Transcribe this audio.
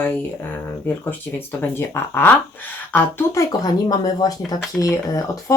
Wielkości, więc to będzie AA. A tutaj, kochani, mamy właśnie taki otworek.